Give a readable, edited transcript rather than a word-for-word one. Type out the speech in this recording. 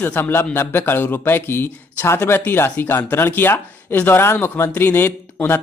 दशमलव 90 करोड़ रुपए की छात्रवृत्ति राशि का अंतरण किया। इस दौरान मुख्यमंत्री ने